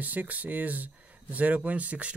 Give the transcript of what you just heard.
6 is 0.62.